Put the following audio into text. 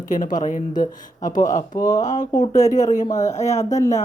പറയുന്നത്. അപ്പോൾ ആ കൂട്ടുകാരി പറയും, അതല്ല.